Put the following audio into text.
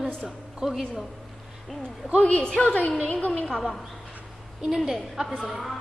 했어. 거기서 거기 세워져 있는 임금님 가방 있는데 앞에서.